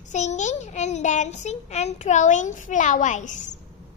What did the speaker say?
Singing and dancing and throwing flowers.